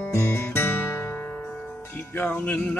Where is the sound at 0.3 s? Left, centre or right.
Left.